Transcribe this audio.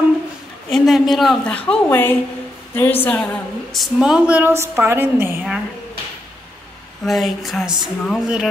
In the middle of the hallway, there's a small little spot in there, like a small little